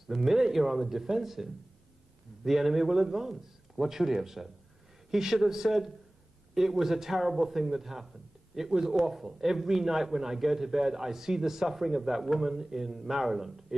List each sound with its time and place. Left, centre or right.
0.0 s a man's voice: centre